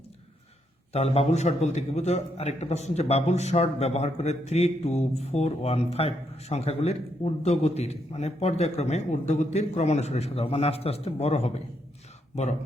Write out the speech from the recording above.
তাহলে bubble sort বলতে কি বুঝো? আরেকটা প্রশ্ন হচ্ছে, বাবল সর্ট ব্যবহার করে 3, 2, 4, 1, 5 সংখ্যাগুলির ঊর্ধ্বগতির, মানে পর্যায়ক্রমে ঊর্ধ্বগতির ক্রমানুসারে সাজাও, মানে আস্তে আস্তে বড় হবে, বড়।